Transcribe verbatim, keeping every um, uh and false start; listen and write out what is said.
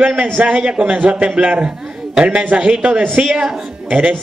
El mensaje, ella comenzó a temblar. El mensajito decía: eres